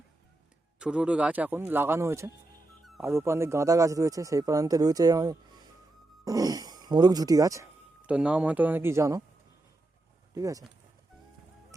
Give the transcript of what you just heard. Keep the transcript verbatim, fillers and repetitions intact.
ছোটো ছোটো গাছ এখন লাগানো হয়েছে। আর ও প্রান্তে গাঁদা গাছ রয়েছে, সেই প্রান্তে রয়েছে মোরগ ঝুটি গাছ, তো নাম হয়তো অনেকেই জানো, ঠিক আছে।